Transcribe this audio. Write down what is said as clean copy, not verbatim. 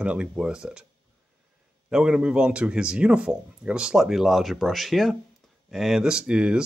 Definitely worth it. Now we're going to move on to his uniform. I've got a slightly larger brush here, and this is